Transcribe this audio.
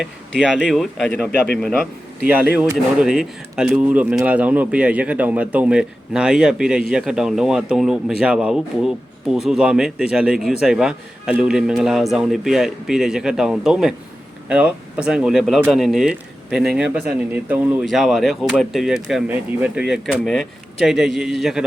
ဒီဟာလေးကိုကျွန်တော်ပြပေးမယ်နော်။ဒီဟာလေးကိုကျွန်တော်တို့တွေအလှူတို့မင်္ဂလာဆောင်တို့ပေးရယပ်ခတ်တောင်မဲ့သုံးမယ်။နာရီရပေးတဲ့ယပ်ခတ်တောင်လုံးဝသုံးလို့မရပါဘူး။ပိုဆိုးသွားမယ်။သေချာလေးဂရုစိုက်ပါ။အလှူလေးမင်္ဂလာဆောင်တွေပေးတဲ့ယပ်ခတ်တောင်သုံးမယ်။အဲ့တော့ပိုက်ဆံကိုလည်းဘယ်လောက်တန်နေနေဘယ်နိုင်ငံပိုက်ဆံနေနေသုံးလို့ရပါတယ်။ဟိုဘက်တရွက်ကတ်မယ်ဒီဘက်တရွက်ကတ်မယ်ကြိုက်တဲ့ယပ်ခတ်